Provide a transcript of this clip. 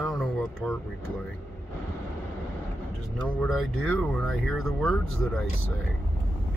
I don't know what part we play. I just know what I do and I hear the words that I say.